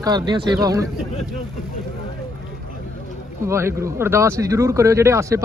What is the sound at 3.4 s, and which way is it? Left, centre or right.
Speech, centre.